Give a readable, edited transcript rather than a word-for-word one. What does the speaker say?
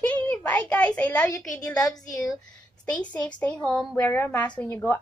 Bye guys. I love you. Queenie loves you. Stay safe, stay home, wear your mask when you go